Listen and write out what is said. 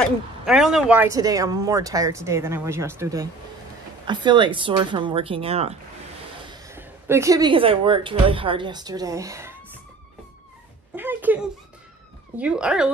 I don't know why today I'm more tired today than I was yesterday. I feel like sore from working out. But it could be because I worked really hard yesterday. Hi, kitten. You are a